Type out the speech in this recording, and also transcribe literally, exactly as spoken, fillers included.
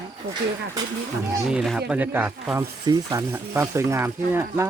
โอเคค่ะคลิปนี้ อ่านี่นะครับบรรยากาศความสีสันฮะความสวยงามที่น่า